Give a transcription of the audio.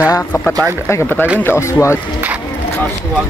Kapatagan, Kauswagan. Kauswagan.